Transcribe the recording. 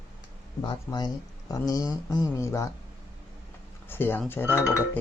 บั๊กไหม ตอนนี้ไม่มีบั๊ก เสียงใช้ได้ปกติ